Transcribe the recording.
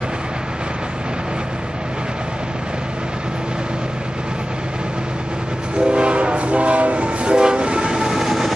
(no speech)